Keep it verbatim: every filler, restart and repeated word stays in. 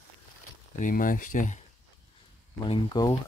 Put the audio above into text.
Tady má ještě malinkou.